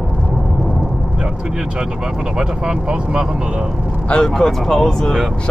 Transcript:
Ja, jetzt könnt ihr entscheiden, ob wir einfach noch weiterfahren, Pause machen oder... Also kurz Pause, Ja.